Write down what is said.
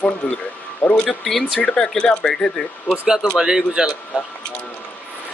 भूल गए। और वो जो 3 सीट पे अकेले आप बैठे थे, उसका तो मजा ही कुछ अलग था।